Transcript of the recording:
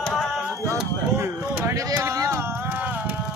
गाड़ी देख लिए तू।